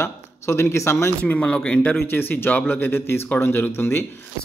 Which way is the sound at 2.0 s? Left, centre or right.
Left.